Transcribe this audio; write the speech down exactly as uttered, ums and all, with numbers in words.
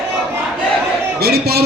ಗಡಿಪಾರು.